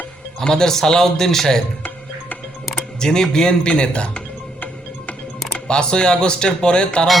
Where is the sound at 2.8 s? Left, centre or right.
Centre.